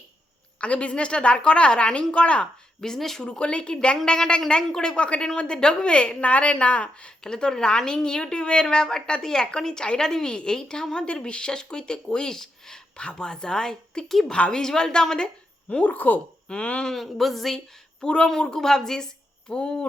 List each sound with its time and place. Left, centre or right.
0.6 s a woman's voice: left
2.8 s a woman's voice: centre
3.2 s a woman's voice: left
14.3 s a woman's voice: left
14.6 s a woman's voice: centre
15.7 s speech: left
16.5 s a woman's voice: left
16.8 s speech: centre
18.0 s a woman's voice: left
18.5 s a woman's voice: centre